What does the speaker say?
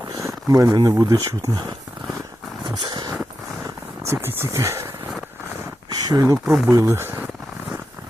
Мене не буде чутно. Тут тільки-тільки щойно пробили.